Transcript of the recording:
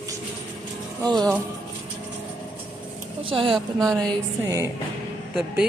Oh well. What y'all have for 98 cents? The big.